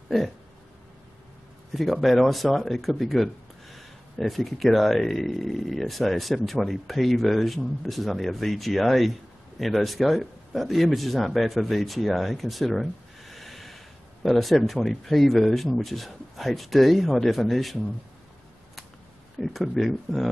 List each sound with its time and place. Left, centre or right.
1.7 s speech: centre
19.4 s speech: centre